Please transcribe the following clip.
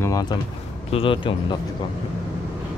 马站，这是我们到地方。